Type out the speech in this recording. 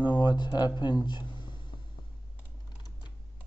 Know what happened.